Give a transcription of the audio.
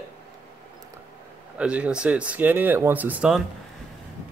As you can see, it's scanning it. Once it's done,